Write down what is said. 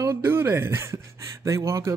Don't do that. They walk up.